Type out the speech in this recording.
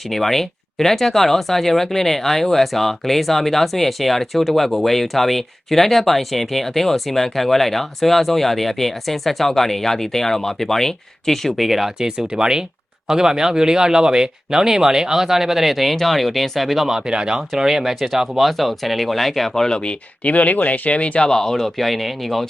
ရှိနေပါတယ်။ United ကတော့ Sergio Ratcliffe နဲ့ IOS ကဂလေဇာမိသားစုရဲ့ share တချို့တစ်ဝက်ကိုဝယ်ယူထားပြီး United ပိုင်ရှင်အဖြစ်အသင်းကိုစီမံခန့်ခွဲလိုက်တာအဆိုးရွားဆုံးရာသီအဖြစ်အဆင့်16ကနေရာသီသိမ်းရတော့မှာဖြစ်ပါတယ်။ကြည့်ရှုပေးကြတာကျေးဇူးတင်ပါတယ်။ဟုတ်ကဲ့ပါများဗီဒီယိုလေးကတော့လောက်ပါပဲ။နောက်နေ့မှာလည်းအားကစားနဲ့ပတ်သက်တဲ့သတင်းကြောင်းတွေကိုတင်ဆက်ပေးတော့မှာဖြစ်တာကြောင့်ကျွန်တော်တို့ရဲ့ Manchester Football Zone Channel လေးကို like and follow လုပ်ပြီးဒီဗီဒီယိုလေးကိုလည်း share ပေးကြပါဦးလို့ပြောရင်းနဲ့ညီကုန်း။